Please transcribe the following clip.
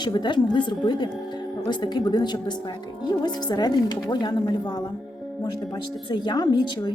Щоб ви теж могли зробити ось такий будиночок безпеки. І ось всередині кого я намалювала. Можете бачити, це я, мій чоловік.